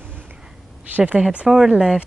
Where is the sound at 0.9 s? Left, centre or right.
Right.